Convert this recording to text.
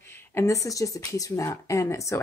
And this is just a piece from that. And so